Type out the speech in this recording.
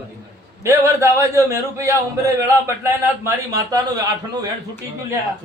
2 વર્ષ આવા જો મેરુભાઈ, આ ઉંમરે વેળા બદલાય ના, મારી માતાનું આઠનું વેણ છૂટી ગયું લ્યા.